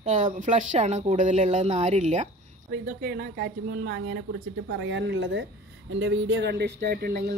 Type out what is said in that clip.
ഫ്ലഷാണ് കൂടുതലുള്ളത്, നാരില്ല. അപ്പോൾ ഇതൊക്കെയാണ് കാറ്റിമൂൺ മാങ്ങേനെ കുറിച്ചിട്ട് പറയാനുള്ളത്. എന്റെ വീഡിയോ കണ്ട് ഇഷ്ടമായിട്ടുണ്ടെങ്കിൽ